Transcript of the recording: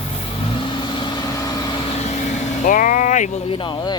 โอ้ยเบิ่งพี่น้องเอ้ย